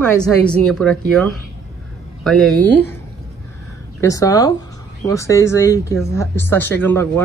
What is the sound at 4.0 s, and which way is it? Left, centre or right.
Speech, centre.